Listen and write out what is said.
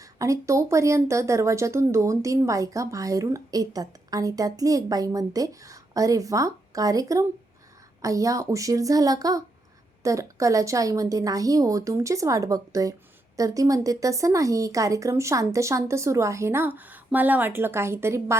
आणि तोपर्यंत दरवाजातून 2-3 बायका बाहेरून येतात आणि त्यातली एक बाई म्हणते, अरे वा कार्यक्रम, अय्या उशीर झाला का? तर कलाची आई म्हणते, नाही हो, तुमचीच वाट बघतोय. तर ती म्हणते, तसं नाही, कार्यक्रम शांत शांत सुरू आहे ना, मला वाटलं काहीतरी.